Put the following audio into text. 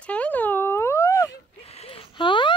Hello. Hi.